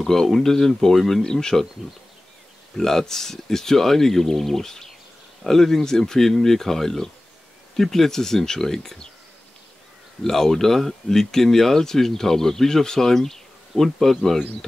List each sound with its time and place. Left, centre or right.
0.0 s speech: centre
1.2 s speech: centre
2.8 s speech: centre
10.2 s speech: centre